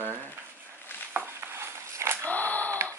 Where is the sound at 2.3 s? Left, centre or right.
Left.